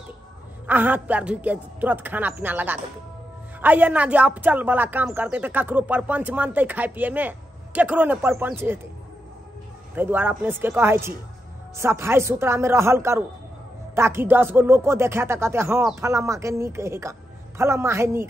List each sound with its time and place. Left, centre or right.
0.7 s speech: centre
9.9 s speech: centre